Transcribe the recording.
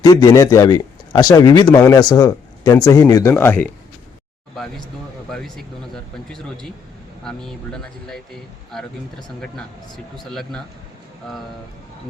ते देण्यात यावे, अशा विविध मागण्यासह त्यांचं हे निवेदन आहे. 22/1/2025 रोजी आम्ही बुलढाणा जिल्हा येथे आरोग्यमित्र संघटना सीटू संलग्न.